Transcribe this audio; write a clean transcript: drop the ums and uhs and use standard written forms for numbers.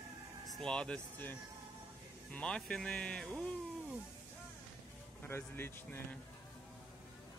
Сладости. Маффины. Различные.